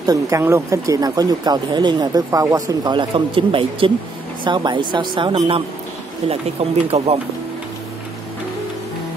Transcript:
Từng căn luôn. Các anh chị nào có nhu cầu thì hãy liên hệ với Khoa qua số điện thoại là 0979 676655. Đây là cái công viên Cầu Vồng.